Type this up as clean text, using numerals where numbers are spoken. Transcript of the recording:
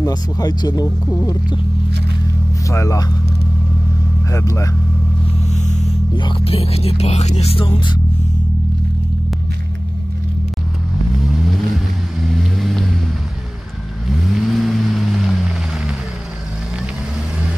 No słuchajcie, no kurczę. Fela. Hedle. Jak pięknie pachnie stąd.